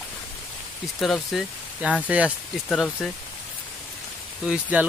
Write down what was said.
इस तरफ से, यहाँ से या इस तरफ से। तो इस जाल।